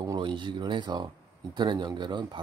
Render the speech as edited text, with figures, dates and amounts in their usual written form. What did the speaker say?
인식을 해서 인터넷 연결은 바로.